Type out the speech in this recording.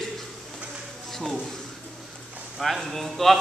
2. Right, we're going to go up.